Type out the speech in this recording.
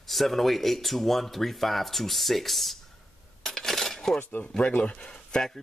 708-821-3526. Of course, the regular factory.